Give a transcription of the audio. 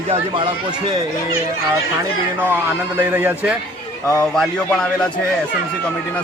બીજા જે બાળકો છે એ ખાણીપીણીનો આનંદ લઈ રહ્યા છે. વાલીઓ પણ આવેલા છે, એસએમસી કમિટીના.